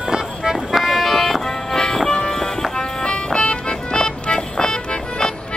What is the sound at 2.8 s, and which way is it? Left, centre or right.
Music, left.